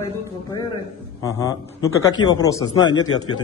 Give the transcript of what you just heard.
Пойдут в ВПРы. Ага. Ну-ка, какие вопросы? Знаю, нет, я ответа.